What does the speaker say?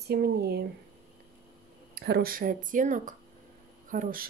Темнее. Хороший оттенок, хороший.